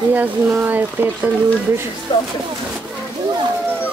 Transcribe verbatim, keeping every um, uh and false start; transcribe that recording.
Я знаю, ты это любишь.